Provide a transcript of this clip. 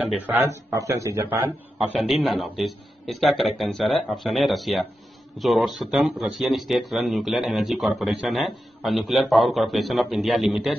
B France, option C Japan, option D none of this. इसका correct answer है option A Russia. जो Rosatom Russian state run nuclear energy corporation है और Nuclear Power Corporation of India Limited।